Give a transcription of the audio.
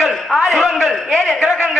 6 சுரங்கள், 7 கிரகங்கள்.